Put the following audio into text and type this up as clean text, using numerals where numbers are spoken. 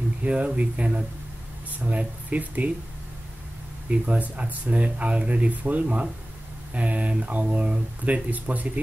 In here we cannot select 50 because it's already full mark and our grade is positive.